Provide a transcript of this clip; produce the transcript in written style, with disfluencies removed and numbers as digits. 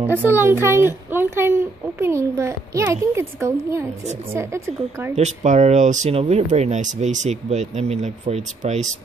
That's a long time opening, but yeah, I think it's gold. Yeah, it's a gold card. There's parallels, you know, very, very nice basic, but I mean, like for its price.